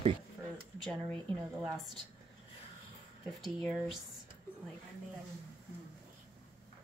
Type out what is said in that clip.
For generate, the last 50 years, like.